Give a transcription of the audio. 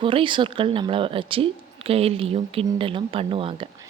குறை சொற்கள் நம்மளை வச்சு கேலியும் கிண்டலும் பண்ணுவாங்க.